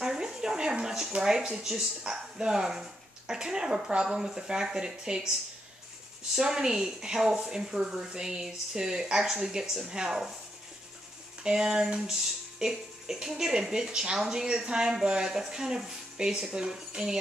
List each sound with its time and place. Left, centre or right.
0.0 s speech: centre
6.3 s speech: centre
11.4 s speech: centre